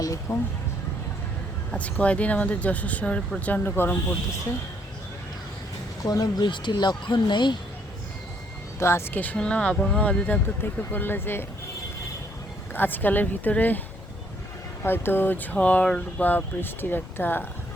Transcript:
আলাইকুম। আজ কয়দিন আমাদের যশোর শহরে প্রচণ্ড গরম পড়তেছে, কোনো বৃষ্টির লক্ষণ নেই। তো আজকে শুনলাম আবহাওয়া অধিদপ্তর থেকে বললো যে আজকালের ভিতরে হয়তো ঝড় বা বৃষ্টির একটা।